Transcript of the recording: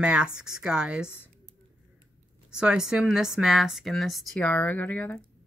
Masks, guys. So I assume this mask and this tiara go together.